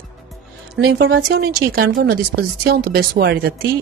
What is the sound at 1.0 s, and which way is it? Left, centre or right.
Speech, right.